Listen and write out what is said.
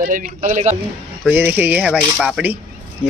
अगले का। तो ये देखिए, ये है भाई पापड़ी, ये।